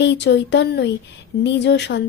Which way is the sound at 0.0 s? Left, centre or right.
Left.